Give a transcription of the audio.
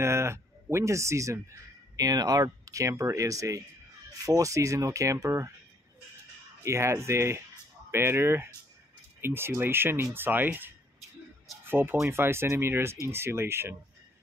The winter season, and our camper is a four seasonal camper. It has a better insulation inside, 4.5 centimeters insulation.